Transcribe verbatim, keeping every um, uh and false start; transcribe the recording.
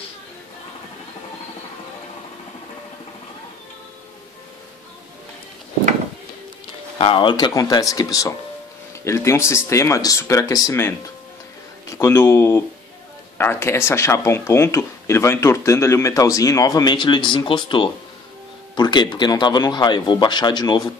Ah, olha o que acontece aqui, pessoal. Ele tem um sistema de superaquecimento, que quando aquece a chapa a um ponto, ele vai entortando ali o metalzinho e novamente ele desencostou. Por quê? Porque não estava no raio. Eu vou baixar de novo.